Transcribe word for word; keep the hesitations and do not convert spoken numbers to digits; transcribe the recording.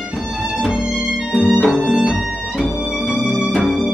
(no speech)